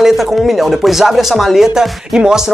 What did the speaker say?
Maleta com 1 milhão. Depois abre essa maleta e mostra.